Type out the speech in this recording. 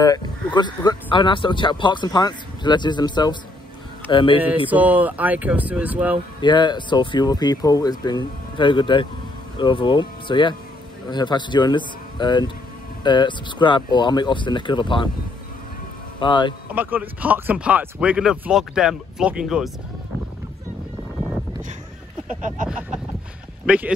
We've got a nice little chat with Parks and Pints, the legends themselves. Amazing people. Saw iCoaster as well. Yeah, saw a few other people. It's been a very good day overall. So yeah, thanks for joining us, and subscribe or I'll make Austin neck another pint. Bye. Oh my god, it's Parks and Pints. We're gonna vlog them vlogging us. Make it.